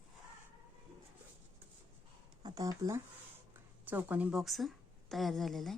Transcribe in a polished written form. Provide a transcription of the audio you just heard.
आता आपला चौकोनी बॉक्स तयार झालेला आहे.